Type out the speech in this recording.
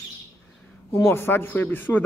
O Mossad foi absurdo.